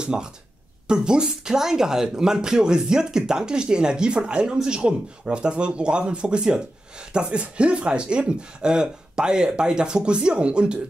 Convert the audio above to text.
Macht. Bewusst klein gehalten, und man priorisiert gedanklich die Energie von allen um sich rum oder auf das, worauf man fokussiert. Das ist hilfreich eben bei der Fokussierung und